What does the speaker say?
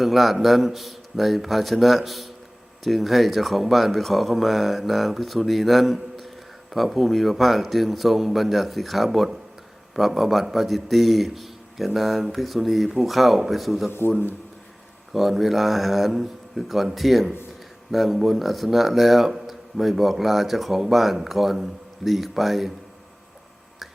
รื่องราชนั้นในภาชนะ จึงให้เจ้าของบ้านไปขอเข้ามานางภิกษุณีนั้น พระผู้มีพระภาคจึงทรงบัญญัติสิกขาบท ปรับอาบัติปาจิตตีย์แก่นางภิกษุณีผู้เข้าไปสู่สกุล ก่อนเวลาอาหารคือก่อนเที่ยง นั่งบนอาสนะแล้วไม่บอกลาเจ้าของบ้านก่อนหลีกไป